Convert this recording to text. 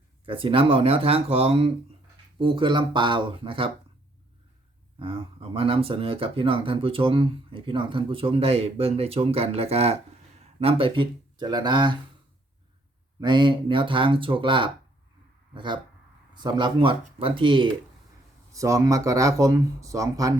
ก็สินำเอาแนวทางของ ปู่เขื่อนลำปาวนะครับ เอามานำเสนอกับพี่น้องท่านผู้ชม ให้พี่น้องท่านผู้ชมได้เบิ่งได้ชมกัน แล้วก็ นำไปพิจารณา ในแนวทางโชคลาภ นะครับ สำหรับงวดวันที่ 2 มกราคม